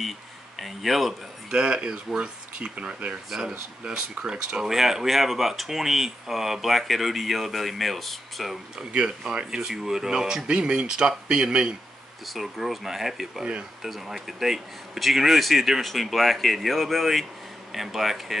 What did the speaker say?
And yellow belly. That is worth keeping right there. That's some correct stuff. Well, we have about 20 blackhead OD yellow belly males. So good. All right. If you would, don't you be mean. Stop being mean. This little girl's not happy about it. Doesn't like the date. But you can really see the difference between blackhead yellow belly and blackhead.